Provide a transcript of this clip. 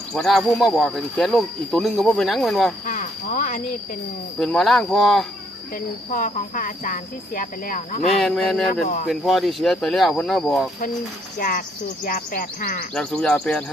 ว่าถ้าผู้มาบอกก็สิเขียนลงอีกตัวหนึงก็บ่เป็นหยังแม่นบ่ ค่ะ อ๋อ อันนี้เป็น เป็นหมอล่างพอ เป็นพ่อของพระอาจารย์ที่เสียไปแล้วเนาะ แม่นแม่นแม่นเป็นพ่อที่เสียไปแล้วเพิ่นมาบอก เพิ่นอยากสูบยา85 อยากสูบยาแปด